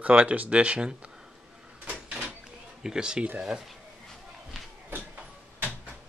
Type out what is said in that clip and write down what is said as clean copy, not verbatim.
Collector's edition. You can see that.